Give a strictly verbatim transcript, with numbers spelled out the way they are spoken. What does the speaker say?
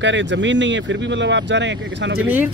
कह रहे हैं जमीन नहीं है, फिर भी मतलब आप जा रहे हैं किसानों के लिए? जमीन।